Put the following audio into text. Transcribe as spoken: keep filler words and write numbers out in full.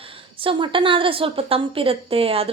So mutton ಆದರೆ ಸ್ವಲ್ಪ ತಂಪಿರುತ್ತೆ. ಅದ್ರ.